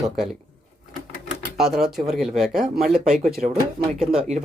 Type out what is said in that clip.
తొక్కాలి. ఆ తర్వాత చివరికి వెళ్ళిపోయాక మళ్ళీ పైకి వచ్చేటప్పుడు మన కింద ఇటు.